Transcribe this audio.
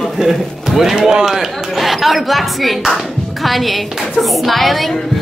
What do you want? I want a black screen. Kanye smiling.